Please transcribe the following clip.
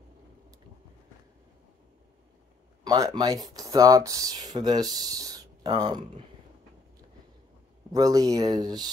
My thoughts for this really is.